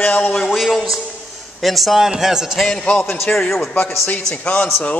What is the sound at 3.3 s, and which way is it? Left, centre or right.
Speech, left.